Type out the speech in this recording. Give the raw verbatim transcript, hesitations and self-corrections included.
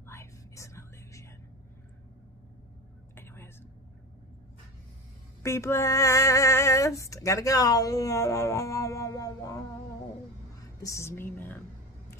Life is an illusion. Anyways, be blessed. I gotta go. This is me, man.